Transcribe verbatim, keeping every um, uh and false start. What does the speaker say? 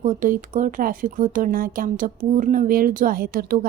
होतं, इतकं ट्रॅफिक होतं ना की आमचा पूर्ण वेळ जो आहे तर तो.